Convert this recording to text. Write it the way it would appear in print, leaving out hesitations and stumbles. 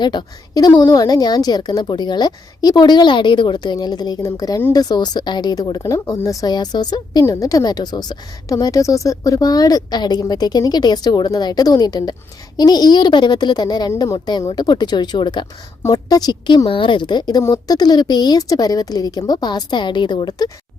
കേട്ടോ. ഇത് മൂന്നുമാണ് ഞാൻ ചേർക്കുന്ന പൊടികൾ. ഈ പൊടികൾ ആഡ് ചെയ്ത് കൊടുത്തു കഴിഞ്ഞാൽ ഇതിലേക്ക് നമുക്ക് 2 സോസ് ആഡ് ചെയ്ത് കൊടുക്കണം. ഒന്ന് സോയാ സോസ്, പിന്നെ ഒന്ന് tomato sauce. Tomato sauce ഒരുപാട് ആഡ് ചെയ്യുമ്പോഴത്തേക്ക് എനിക്ക് ടേസ്റ്റ് കൂടുന്നതായിട്ട് തോന്നിയിട്ടുണ്ട്. ഇനി ഈ ഒരു പരുവത്തിൽ തന്നെ 2 മുട്ട അങ്ങോട്ട് പൊട്ടിച്ചൊഴിച്ചു കൊടുക്കാം. മുട്ട ചിക്കി മാറരുത്. ഇത് മൊത്തത്തിലൊരു പേസ്റ്റ് പരുവത്തിലിരിക്കുമ്പോൾ പാസ്ത ആഡ് ചെയ്ത് കൊടുത്ത്